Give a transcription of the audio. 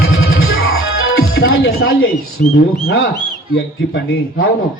సాల్యే సాల్యే. చూడు, ఎగ్గి పని. అవును.